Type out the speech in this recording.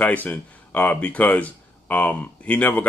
Tyson because he never got.